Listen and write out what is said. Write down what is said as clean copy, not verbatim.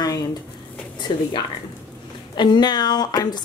To the yarn. And now I'm just